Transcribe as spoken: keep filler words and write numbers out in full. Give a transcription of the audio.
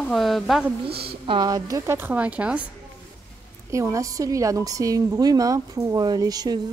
Euh, Barbie à deux quatre-vingt-quinze. Et on a celui-là. Donc c'est une brume, hein, pour les cheveux.